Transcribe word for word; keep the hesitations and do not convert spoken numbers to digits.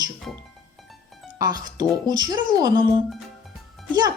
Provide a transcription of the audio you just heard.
А хто у червоному? Як